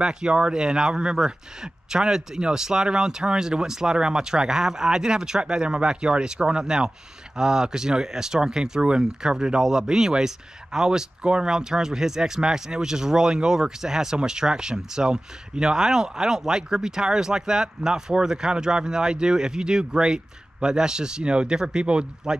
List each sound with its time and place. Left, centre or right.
0.0 s speech: right